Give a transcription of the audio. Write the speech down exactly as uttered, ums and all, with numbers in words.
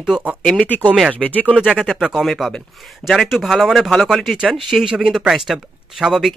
কিন্তু এমনিতেই কমে আসবে, যে কোনো জায়গাতে আপনারা কমে পাবেন। যারা একটু ভালো মানে ভালো কোয়ালিটি চান সেই হিসাবে কিন্তু প্রাইসটা স্বাভাবিক।